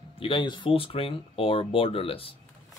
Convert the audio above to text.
You can use full screen or borderless.